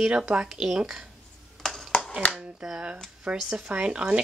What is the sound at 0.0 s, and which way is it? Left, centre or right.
Speech, centre.